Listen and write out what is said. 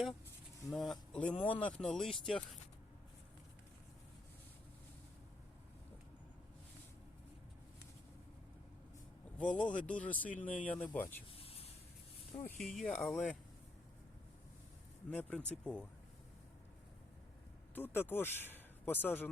На лимонах, на листях. Вологи дуже сильної я не бачу. Трохи є, але не принципово. Тут також посаджено.